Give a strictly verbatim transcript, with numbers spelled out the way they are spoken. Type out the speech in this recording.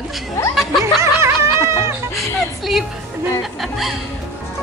And sleep.